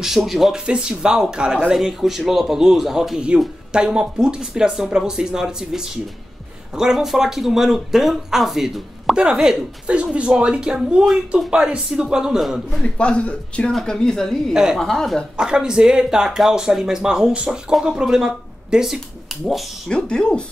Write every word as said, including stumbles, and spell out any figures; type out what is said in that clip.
Show de rock, festival, cara. Nossa. Galerinha que curte Lollapalooza, Rock in Rio, tá aí uma puta inspiração pra vocês na hora de se vestirem. Agora vamos falar aqui do mano Dan Avedo. O Dan Avedo fez um visual ali que é muito parecido com a do Nando. Ele quase tirando a camisa ali, É. amarrada. A camiseta, a calça ali mais marrom, só que qual que é o problema desse... Nossa! Meu Deus!